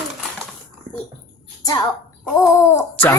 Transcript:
자, 오.